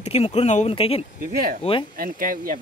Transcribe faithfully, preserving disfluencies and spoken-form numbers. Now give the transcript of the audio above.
Tiki mukru na oben kaigen. Bibe. Oe. En kai ya.